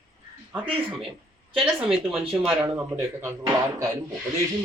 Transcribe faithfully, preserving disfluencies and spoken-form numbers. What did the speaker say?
അതേസമയം ചില സമയത്ത് മനുഷ്യന്മാരാണ്, നമ്മുടെയൊക്കെ കൺട്രോൾ ആർക്കായാലും പോകും. ദേഷ്യം.